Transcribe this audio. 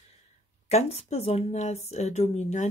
Ganz besonders dominant.